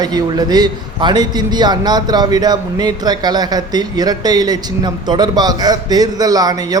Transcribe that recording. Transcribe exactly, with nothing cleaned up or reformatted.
உள்ளது. அனைத்திந்திய அண்ணா திராவிட முன்னேற்ற கழகத்தில் இரட்டை இலை சின்னம் தொடர்பாக தேர்தல் ஆணையம்.